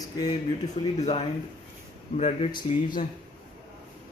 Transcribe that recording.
इसके beautifully designed embroidered sleeves हैं।